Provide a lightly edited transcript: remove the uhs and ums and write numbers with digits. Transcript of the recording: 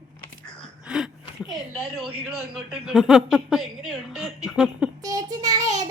എല്ലാ രോഗികളും അങ്ങോട്ടും ഇങ്ങോട്ടും. ഇപ്പൊ എങ്ങനെയുണ്ട്? ചേച്ചി നാളെ.